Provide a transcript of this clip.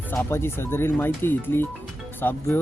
सापाची सदरील माहिती घेतली. साप.